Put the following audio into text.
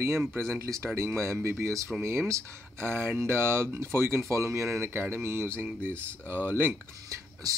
I'm presently studying my MBBS from AIIMS, and for you can follow me on Unacademy using this link.